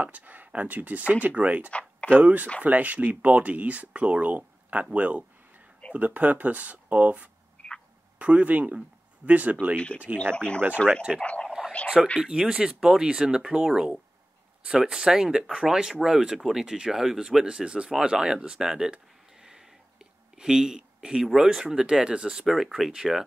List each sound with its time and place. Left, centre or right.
0.0 s speech: right
1.7 s a sound: left
2.1 s speech: right
7.6 s a sound: left
8.2 s speech: right
10.3 s speech: left
12.0 s speech: centre
17.5 s speech: right
19.4 s a sound: centre
21.3 s speech: centre
22.5 s speech: centre